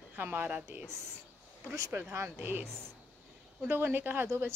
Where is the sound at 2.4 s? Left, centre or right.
Right.